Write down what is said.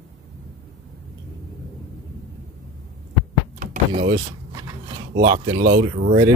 You know, it's locked and loaded, ready.